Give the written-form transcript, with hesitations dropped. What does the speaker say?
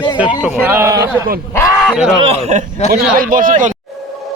শ্রেষ্ঠ মাছ, সেরা মাছ। বসিকল বসিকল।